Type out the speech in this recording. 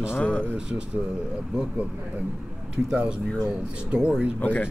It's just a book of 2,000-year-old stories based.